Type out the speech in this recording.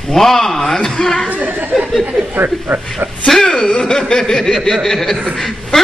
1, 2.